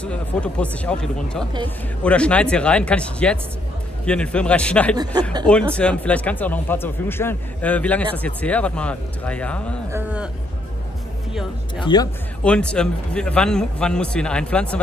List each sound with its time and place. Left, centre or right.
0.0 s speech: centre
9.8 s a sound: centre
11.8 s speech: centre
12.4 s speech: centre